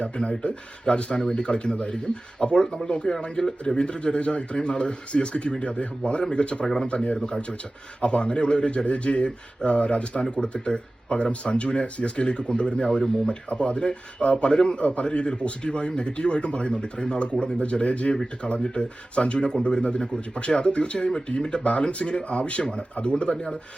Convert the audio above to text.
ക്യാപ്റ്റനായിട്ട് രാജസ്ഥാന് വേണ്ടി കളിക്കുന്നതായിരിക്കും. അപ്പോൾ നമ്മൾ നോക്കുകയാണെങ്കിൽ രവീന്ദ്ര ജഡേജ ഇത്രയും നാൾ CSKക്ക് വേണ്ടി അദ്ദേഹം വളരെ മികച്ച പ്രകടനം തന്നെയായിരുന്നു കാഴ്ചവെച്ചത്. അപ്പോൾ അങ്ങനെയുള്ള ഒരു ജഡേജയെ രാജസ്ഥാന് കൊടുത്തിട്ട് പകരം സഞ്ജുവിനെ CSKയിലേക്ക് കൊണ്ടുവരുന്ന ആ ഒരു മൂവ്മെന്റ്, അപ്പോൾ അതിന് പലരും പല രീതിയിൽ പോസിറ്റീവായും നെഗറ്റീവായിട്ടും പറയുന്നുണ്ട്, ഇത്രയും നാൾ കൂടെ നിന്ന ജഡേജയെ വിട്ട് കളഞ്ഞിട്ട് സഞ്ജുവിനെ കൊണ്ടുവരുന്നതിനെ കുറിച്ച്. പക്ഷേ അത് തീർച്ചയായും ടീമിന്റെ ബാലൻസിങ്ങിന് ആവശ്യമാണ്. അതുകൊണ്ട് തന്നെയാണ്.